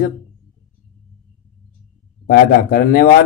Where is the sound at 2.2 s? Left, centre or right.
Left.